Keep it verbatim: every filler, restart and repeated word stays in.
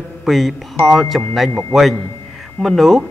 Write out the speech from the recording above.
ពីផលចំណេញមកវិញ។ មនុស្ស